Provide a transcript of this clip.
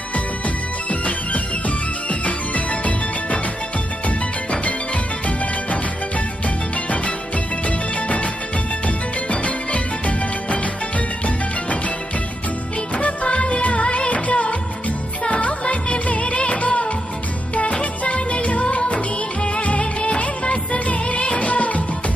एक बार आए तो सामने मेरे वो, पहचान लूंगी है बस मेरे वो।